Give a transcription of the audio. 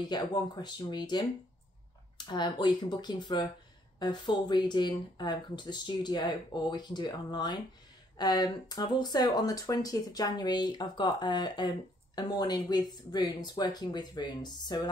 You get a one question reading, or you can book in for a full reading, come to the studio, or we can do it online. I've also, on the 20th of January, I've got a morning with runes, working with runes. So we'll